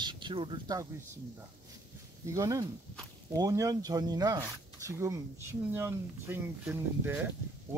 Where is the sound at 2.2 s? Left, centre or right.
Centre.